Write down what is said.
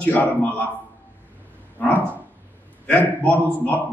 You out of my life. All right? That model's not